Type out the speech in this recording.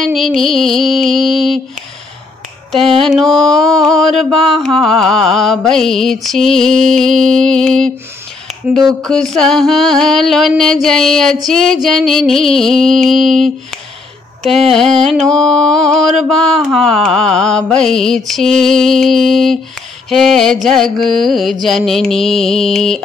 जननी तें नोर बहाबै छी। दुख सहलो न जाइ अछि जननी तें नोर बहाबै छी। हे जग जननी।